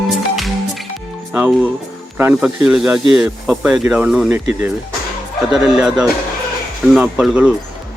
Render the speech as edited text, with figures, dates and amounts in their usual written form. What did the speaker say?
ನಾವು ಪ್ರಾಣಿ ಪಕ್ಷಿಗಳಿಗಾಗಿ ಪಪ್ಪಾಯ ಗಿಡವನ್ನು ನೆಟ್ಟಿದ್ದೇವೆ. ಅದರಲ್ಲಿ ಆದ ಹಣ್ಣು ಹಂಪಲುಗಳು.